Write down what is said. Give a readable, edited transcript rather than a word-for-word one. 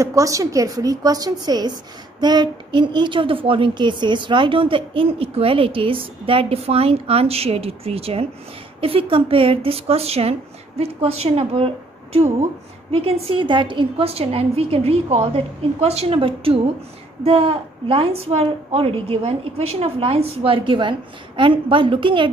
The question carefully. Question says that in each of the following cases, write down the inequalities that define unshaded region. If we compare this question with question number 2, we can see that in question, and we can recall that in question number 2, the lines were already given, equation of lines were given, and by looking at